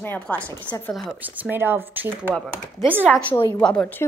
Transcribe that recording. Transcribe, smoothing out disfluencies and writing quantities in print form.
Made of plastic, except for the hose. It's made of cheap rubber. This is actually rubber too.